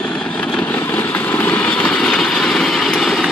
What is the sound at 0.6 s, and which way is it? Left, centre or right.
Vehicle, left.